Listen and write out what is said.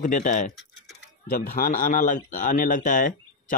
देता है। जब धान आने लगता है।